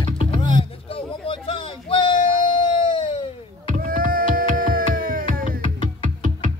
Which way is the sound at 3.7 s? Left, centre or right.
Right.